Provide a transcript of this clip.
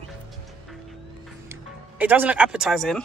It doesn't look appetizing.